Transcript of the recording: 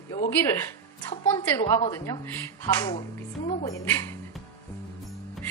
여기를 첫 번째로 하거든요. 바로 여기 승모근인데.